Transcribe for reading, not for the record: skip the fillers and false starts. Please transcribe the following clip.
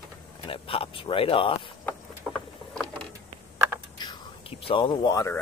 And it pops right off. Keeps all the water